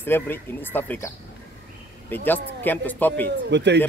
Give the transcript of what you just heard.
Slavery in East Africa. They just came to stop it. But they